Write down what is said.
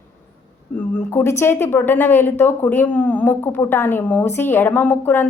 కుడి చేతి బ్రొటన వేలుతో కుడి ముక్కు పుటాన్ని మూసి ఎడమ ముక్కు.